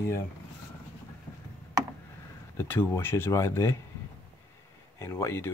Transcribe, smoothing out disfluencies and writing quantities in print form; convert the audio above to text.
The two washers right there, and what you do